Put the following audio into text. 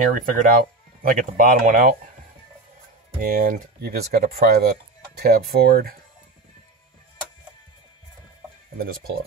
Here we figured out, I get the bottom one out, and you just got to pry the tab forward and then just pull it.